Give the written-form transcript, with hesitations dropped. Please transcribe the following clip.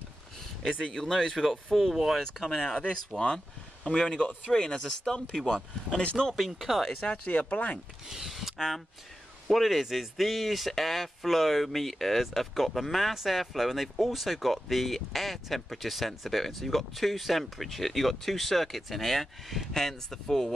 Is that you'll notice we've got four wires coming out of this one, and we only got three, and there's a stumpy one, and it's not been cut, it's actually a blank. What it is, is these airflow meters have got the mass airflow, and they've also got the air temperature sensor built in. So you've got two circuits in here, hence the four.